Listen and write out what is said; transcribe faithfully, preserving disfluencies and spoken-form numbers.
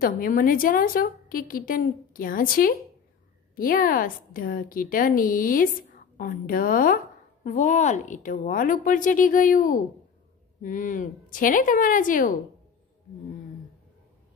તમે મને જણાવશો કે કિટન ક્યાં છે? Yes, the kitten is on the wall. એ તો વોલ ઉપર ચડી ગયું. હમ છે ને તમારા જેવું? હમ.